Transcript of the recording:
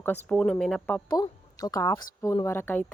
ఒక స్పూను మినపప్పు, ఒక హాఫ్ స్పూన్ వరకు అయితే.